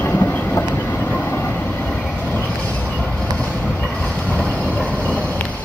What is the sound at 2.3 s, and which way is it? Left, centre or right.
Train, centre.